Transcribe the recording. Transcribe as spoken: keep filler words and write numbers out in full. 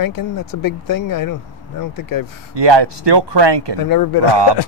Cranking, that's a big thing. I don't, I don't think I've... Yeah, it's still cranking. I've never been Rob.